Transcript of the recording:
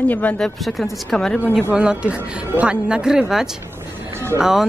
Nie będę przekręcać kamery, bo nie wolno tych pań nagrywać. A on